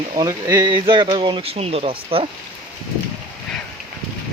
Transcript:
অনেক এই জায়গাটা অনেক সুন্দর রাস্তা।